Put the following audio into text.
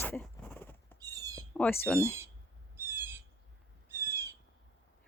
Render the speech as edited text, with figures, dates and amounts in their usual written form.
Ось вони.